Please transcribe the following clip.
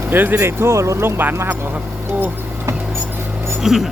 เดี๋ยวจะได้โทรรถโรงพยาบาลมาครับเอาครับ โอ้